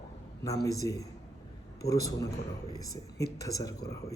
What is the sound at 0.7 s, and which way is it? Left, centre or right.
Speech, centre.